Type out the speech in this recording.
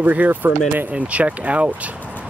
Over here for a minute and check out.